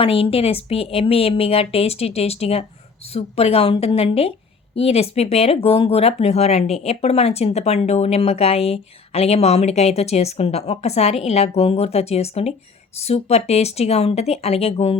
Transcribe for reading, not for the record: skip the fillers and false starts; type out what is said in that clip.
మన ఇంటి రెసిపీ ఎమ్మి ఎమ్మిగా టేస్టీ టేస్టీగా సూపర్గా ఉంటుందండి. ఈ రెసిపీ పేరు గోంగూర పులిహోర అండి. ఎప్పుడు మనం చింతపండు, నిమ్మకాయ, అలాగే మామిడికాయతో చేసుకుంటాం. ఒక్కసారి ఇలా గోంగూరతో చేసుకుని సూపర్ టేస్టీగా ఉంటుంది. అలాగే గోంగూర.